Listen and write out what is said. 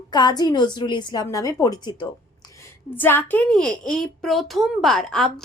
কাজী নজরুল ইসলাম নামে পরিচিত, যাকে নিয়ে এই প্রথমবার।